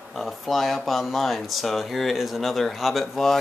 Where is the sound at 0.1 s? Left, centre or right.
Centre.